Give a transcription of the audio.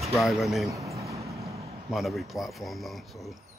Subscribe, I mean, I'm on every platform though, so.